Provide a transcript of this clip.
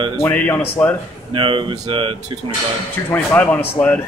180 on a sled? No, it was 225. 225 on a sled.